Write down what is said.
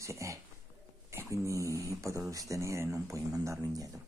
E quindi poi te lo dovresti tenere e non puoi mandarlo indietro.